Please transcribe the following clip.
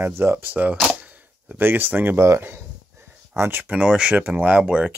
Adds up. So the biggest thing about entrepreneurship and lab work